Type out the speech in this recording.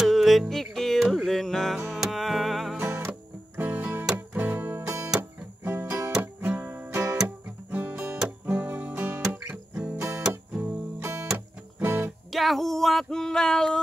ලේ ඉගිල්ලෙනා. ගැහුවත් වැල්.